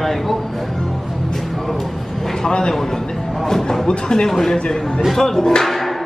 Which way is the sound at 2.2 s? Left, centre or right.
Centre.